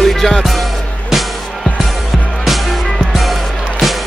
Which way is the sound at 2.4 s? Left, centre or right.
Centre.